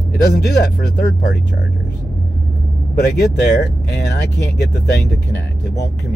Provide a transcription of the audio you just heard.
It doesn't do that for the third-party chargers. But I get there and I can't get the thing to connect. It won't communicate.